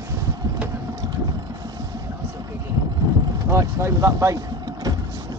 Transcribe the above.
Right, stay with that bait.